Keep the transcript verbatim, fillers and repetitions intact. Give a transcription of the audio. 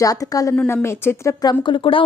జాతకాలను నమ్మే చిత్ర ప్రముఖులు కూడా.